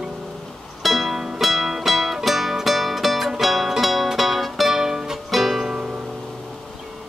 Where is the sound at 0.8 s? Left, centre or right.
Centre.